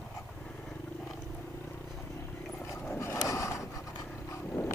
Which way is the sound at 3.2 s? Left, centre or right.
Left.